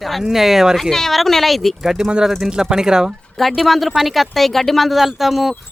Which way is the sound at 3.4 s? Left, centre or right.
Centre.